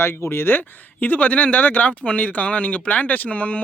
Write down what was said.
காய்க்கக்கூடியது. இது பார்த்தீங்கன்னா இந்த இடத்த கிராஃப்ட் பண்ணியிருக்காங்களா, நீங்கள் பிளான்டேஷன் பண்ணும்போது.